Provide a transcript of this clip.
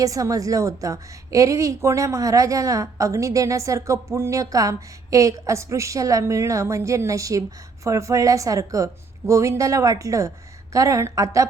समजलं होतं. एरवी कोण्या महाराजाला अग्नी देण्यासारखं पुण्य काम एक अस्पृश्याला मिळणं म्हणजे नशीब फळफळल्यासारखं गोविंदाला वाटलं. कारण आता.